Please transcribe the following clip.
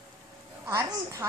Aron.